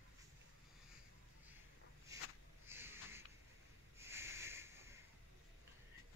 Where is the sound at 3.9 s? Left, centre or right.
Centre.